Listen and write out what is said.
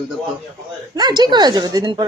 না, ঠিক হয়ে যাবে দুদিন পরে।